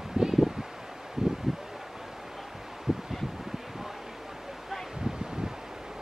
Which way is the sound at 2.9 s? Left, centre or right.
Centre.